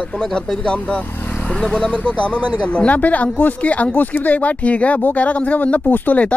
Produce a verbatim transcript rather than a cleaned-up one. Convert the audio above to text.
तुम्हें घर पे भी काम था, तुमने बोला मेरे को काम है मैं निकल रहा हूँ। ना। फिर अंकुश की अंकुश की भी तो एक बात ठीक है, वो कह रहा कम से कम बंदा पूछ तो लेता।